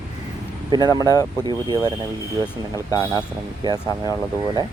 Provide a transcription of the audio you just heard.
പിന്നെ നമ്മുടെ പുതിയ പുതിയ വരുന്ന വീഡിയോസ് നിങ്ങൾ കാണാൻ ശ്രമിക്കുക സമയമുള്ളതുപോലെ.